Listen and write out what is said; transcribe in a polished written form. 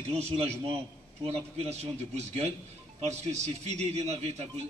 Grand soulagement pour la population de Bouzguène, parce que c'est fini les navettes.